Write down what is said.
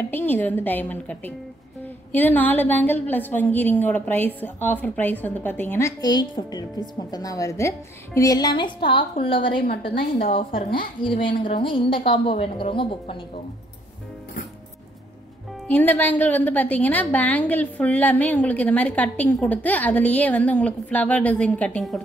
Cutting, இது வந்து diamond cutting. இது 4 பேங்கிள் ப்ளஸ் வங்கி ரிங்கோட price, offer price வந்து பார்த்தீங்கன்னா 850 ருபீஸ் மட்டும்தான் வருது. இது எல்லாமே ஸ்டாக் உள்ளவரை மட்டும்தான் இந்த ஆஃபருங்க. இது வேணுங்கிறவங்க, இந்த காம்போ வேணுங்கிறவங்க புக் பண்ணிக்கோங்க. இந்த பேங்கிள் வந்து பார்த்தீங்கன்னா பேங்கிள் ஃபுல்லாமே உங்களுக்கு இந்த மாதிரி கட்டிங் கொடுத்து அதுலேயே வந்து உங்களுக்கு flower design cutting கொடுத்து.